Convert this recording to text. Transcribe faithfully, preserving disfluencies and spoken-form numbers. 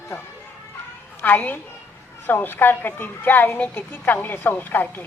आई संस्कार करते. हिच्या आईने किती चांगले संस्कार केले.